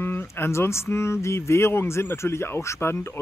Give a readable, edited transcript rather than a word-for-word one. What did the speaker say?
Ansonsten, die Währungen sind natürlich auch spannend.